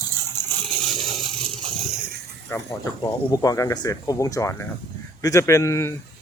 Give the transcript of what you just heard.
กับหจกอุปกรณ์การเกษตรครบวงจรนะครับ หรือจะเป็น